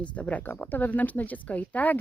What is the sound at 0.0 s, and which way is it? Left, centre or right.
Speech, centre.